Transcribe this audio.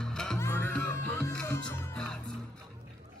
Burn it up.